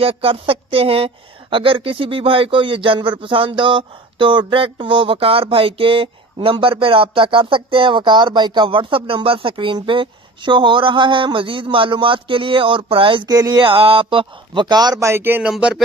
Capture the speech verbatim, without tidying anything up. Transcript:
कर सकते हैं। अगर किसी भी भाई को ये जानवर पसंद हो तो डायरेक्ट वो वकार भाई के नंबर पे राब्ता कर सकते हैं। वकार भाई का WhatsApp number screen पे शो हो रहा है। मजीद मालूमात के लिए और प्राइस के लिए आप वकार भाई के नंबर पे।